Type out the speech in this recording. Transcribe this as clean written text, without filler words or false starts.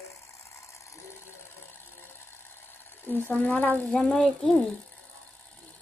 İnsanları alacağım, öyle değil mi?